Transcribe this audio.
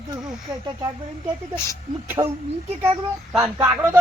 કાગડો એમ કહેતો કે હું ખાઉં કે કાગડો. તાન કાકડો તો.